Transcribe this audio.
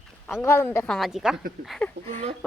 안 가는데 강아지가?